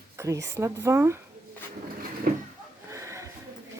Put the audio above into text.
Крісла два.